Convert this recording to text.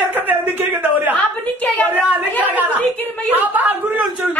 Ka dheer ninkayga dhawriya. Aabba, ninkeyga. Waryaa, ninkaaga. Dhihi kari ma yiri. Aabaha guriga jooga.